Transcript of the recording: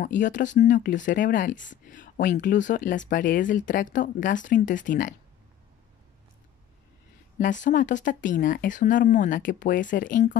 Y otros núcleos cerebrales, o incluso las paredes del tracto gastrointestinal. La somatostatina es una hormona que puede ser encontrada.